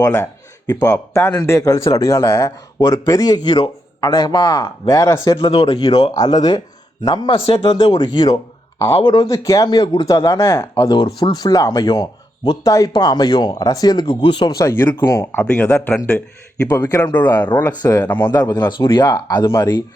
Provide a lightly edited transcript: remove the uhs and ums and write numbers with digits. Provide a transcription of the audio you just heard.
போல் இப்போ pan India culture அப்படின்னால ஒரு பெரிய ஹீரோ, அநேகமாக வேறு ஸ்டேட்லேருந்து ஒரு ஹீரோ அல்லது நம்ம ஸ்டேட்லேருந்தே ஒரு ஹீரோ, அவர் வந்து கேமியோ கொடுத்தா தானே அது ஒரு ஃபுல்ஃபில்லாக அமையும், முத்தாய்ப்பாக அமையும், ரசிகர்களுக்கு கூஸ்பம்ஸாக இருக்கும் அப்படிங்கிறதா ட்ரெண்டு. இப்போ விக்ரமோட ரோலக்ஸ் நம்ம வந்தார் பார்த்தீங்களா சூர்யா, அது மாதிரி.